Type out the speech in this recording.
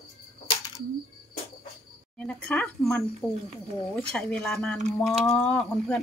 นี่นะคะ มันปู โอ้โห ใช้เวลานานมากเพื่อนๆ